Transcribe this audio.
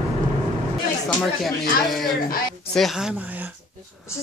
Summer camp meeting. Say hi, Maya.